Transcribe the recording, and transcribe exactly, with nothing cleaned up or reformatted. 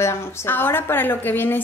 Puedan observar. Ahora para lo que viene